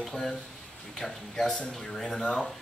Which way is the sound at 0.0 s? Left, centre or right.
Centre.